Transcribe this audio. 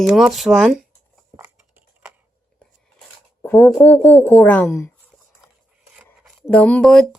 융합소환 고고고고람 넘버.